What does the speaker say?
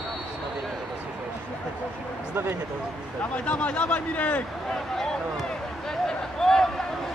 Wznowienie tego słyszeć. Wznowienie to Dawaj, dawaj, dawaj, Mirek! No.